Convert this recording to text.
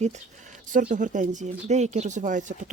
Від сорту гортензії. Деякі розвиваються.